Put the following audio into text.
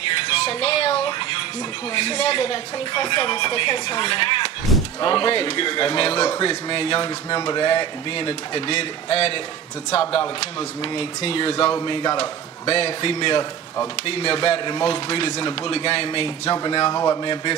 Chanel did that 24/7. Stick her tongue out. I'm ready. Hey man, little Chris, man, youngest member to act, being added to Top Dollar Kennels, man. 10 years old, man. Got a bad female, a female better than most breeders in the bully game, man. He jumping out hard, man. Best.